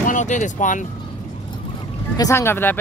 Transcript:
Why not do this one? Just hang over there, but.